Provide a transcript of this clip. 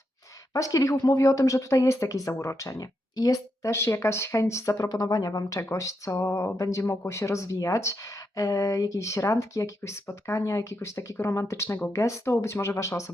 Paź kielichów mówi o tym, że tutaj jest jakieś zauroczenie. I jest też jakaś chęć zaproponowania Wam czegoś, co będzie mogło się rozwijać, jakiejś randki, jakiegoś spotkania, jakiegoś takiego romantycznego gestu. Być może Wasza osoba